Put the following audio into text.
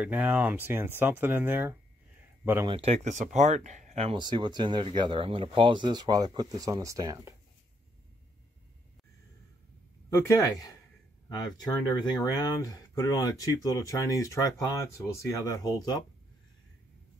Right now I'm seeing something in there, but I'm going to take this apart and we'll see what's in there together. I'm going to pause this while I put this on the stand. Okay, I've turned everything around, put it on a cheap little Chinese tripod, so we'll see how that holds up.